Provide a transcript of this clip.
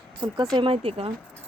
पण कसं आहे माहिती आहे का?